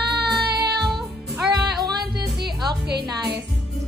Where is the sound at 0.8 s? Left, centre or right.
Centre.